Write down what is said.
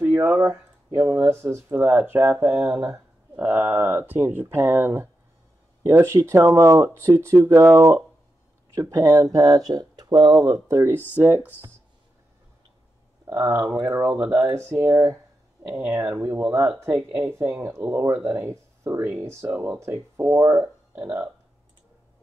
Video over. Give this is for that Japan, Team Japan, Yoshitomo Tsutsugo, Japan patch at 12 of 36. We're going to roll the dice here, and we will not take anything lower than a 3, so we'll take 4 and up.